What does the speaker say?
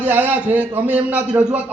આવ્યા છે તો અમે એમનાથી રજૂઆત.